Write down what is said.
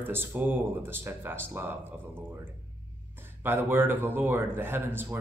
Earth is full of the steadfast love of the Lord. By the word of the Lord, the heavens were